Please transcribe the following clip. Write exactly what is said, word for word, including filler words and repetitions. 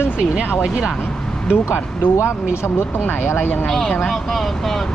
รื่องสีเนี่ยเอาไว้ที่หลังดูก่อนดูว่ามีชำรุดตรงไหนอะไรยังไงใช่ไหม ก็ก็ก็